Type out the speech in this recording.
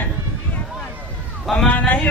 Kwa maana hiyo.